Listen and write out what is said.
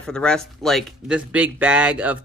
For the rest, like this big bag of